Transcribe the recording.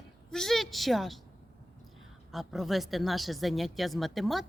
Вже час. А провести наше заняття з математики.